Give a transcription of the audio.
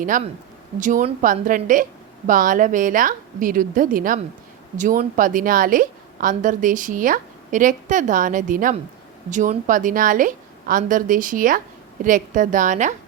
ദിനം. ജൂൺ 12 ബാലവേല വിരുദ്ധ ദിനം. ജൂൺ 14 അന്തർദേശീയ രക്തദാന ദിനം. ജൂൺ 14 അന്തർദേശീയ രക്തദാന.